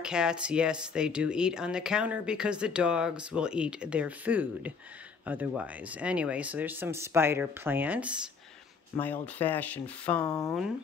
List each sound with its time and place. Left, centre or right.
0.0 s speech: centre
9.0 s speech: centre